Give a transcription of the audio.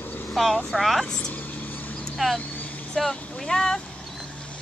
Fall frost. So we have